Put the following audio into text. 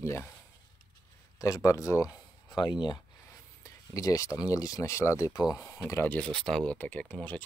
Też bardzo fajnie. Gdzieś tam nieliczne ślady po gradzie zostały, o tak jak tu możecie.